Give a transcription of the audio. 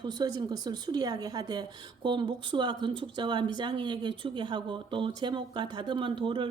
부서진 것을 수리하게 하되 곧 목수와 건축자와 미장이에게 주게 하고 또 재목과 다듬은 돌을.